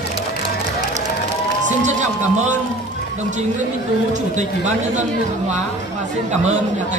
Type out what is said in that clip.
Xin trân trọng cảm ơn đồng chí Nguyễn Minh Tú, Chủ tịch Ủy ban nhân dân huyện Định Hóa, và xin cảm ơn nhà tài.